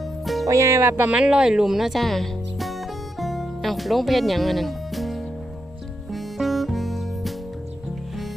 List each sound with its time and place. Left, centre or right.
0.0 s music: centre
0.4 s speech: right
0.9 s speech: right
1.1 s music: centre